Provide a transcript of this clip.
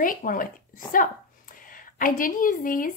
Create one with you. So I did use these.